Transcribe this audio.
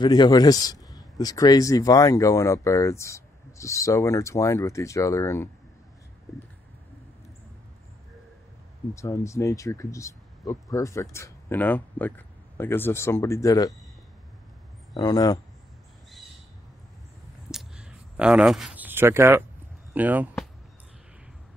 Video of this crazy vine going up there. It's just so intertwined with each other, and sometimes nature could just look perfect, you know, like as if somebody did it. I don't know. Check out, you know.